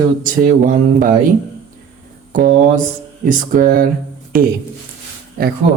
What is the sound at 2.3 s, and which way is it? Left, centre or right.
Speech, right.